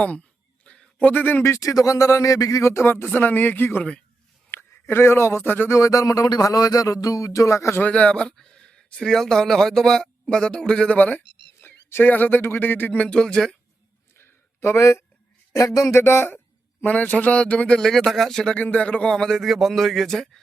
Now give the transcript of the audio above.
প্রতিদিন বৃষ্টি, দোকানদাররা নিয়ে বিক্রি করতে পারতেছে না, নিয়ে কি করবে, এটাই হলো অবস্থা। যদি ওয়েদার মোটামুটি ভালো হয়ে যায়, রোদ্দুর উজ্জ্বল আকাশ হয়ে যায় আবার সিরিয়াল, তাহলে হয়তো বা বাজারটা উঠে যেতে পারে। সেই আশাতেই টুকিটাকি ট্রিটমেন্ট চলছে। তবে একদম যেটা মানে শশা জমিতে লেগে থাকা, সেটা কিন্তু একরকম আমাদের এদিকে বন্ধ হয়ে গিয়েছে।